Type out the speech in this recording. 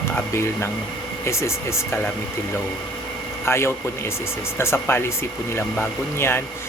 Maka-avail ng SSS Calamity Loan. Ayaw po ni SSS. Nasa policy po nilang bago niyan.